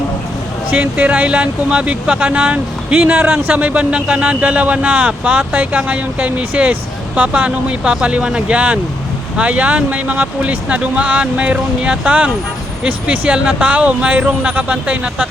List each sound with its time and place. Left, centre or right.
0.8 s speech: centre